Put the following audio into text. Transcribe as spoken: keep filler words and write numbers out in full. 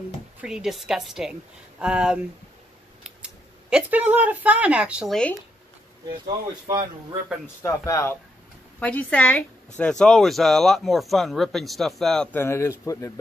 Pretty disgusting. Um, it's been a lot of fun, actually. Yeah, it's always fun ripping stuff out. What'd you say? I said it's always a lot more fun ripping stuff out than it is putting it back.